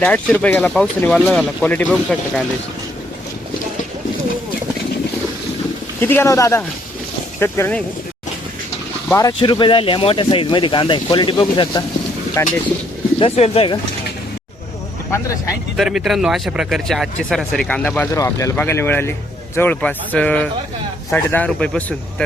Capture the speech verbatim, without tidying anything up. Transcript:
आठशे रुपये गेला, पावसाने वाल्ला झाला. क्वालिटी बघू शकता कांद्याची. किती गेला हो दादा? शेतकरी नाही का? बाराशे रुपये झाले. मोठ्या साईजमध्ये कांदा आहे. क्वालिटी बघू शकता कांद्याची. दस वेलचा आहे का? तर मित्रांनो, अशा प्रकारचे आजचे सरासरी कांदा बाजार आपल्याला बघायला मिळाले, जवळपास अं, साडे दहा रुपयेपासून तर.